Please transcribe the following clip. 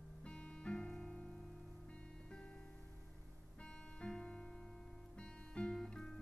(no speech)